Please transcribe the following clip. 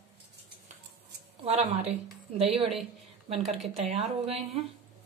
और हमारे दही बड़े बनकर के तैयार हो गए हैं।